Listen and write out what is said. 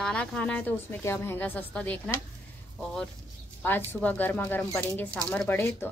खाना खाना है तो उसमें क्या महंगा सस्ता देखना। और आज सुबह गर्मा गर्म बनेंगे सांभर बड़े, तो।